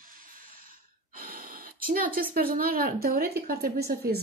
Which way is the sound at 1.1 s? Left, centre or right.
Right.